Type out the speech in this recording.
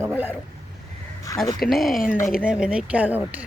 வளரும். அதுக்குன்னு இந்த இதை விதைக்காக விட்டுருக்கேன்.